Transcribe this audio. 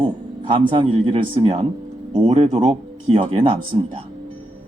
감상일기를 쓰면 오래도록 기억에 남습니다.